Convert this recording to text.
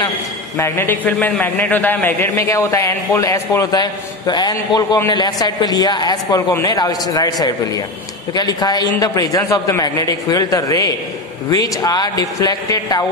Magnetic field में magnet होता है, मैग्नेट में क्या होता है, N pole S pole होता है। तो एन पोल को हमने लेफ्ट साइड पे लिया, एस पोल को हमने राइट साइड पे लिया। तो क्या लिखा है, in the presence of the magnetic field the ray which are deflected.